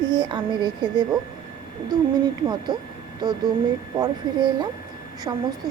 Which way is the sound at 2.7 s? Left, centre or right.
Centre.